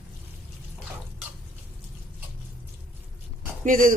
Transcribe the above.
ഇനി ഇത്.